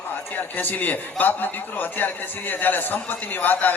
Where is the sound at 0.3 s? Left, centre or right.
Left.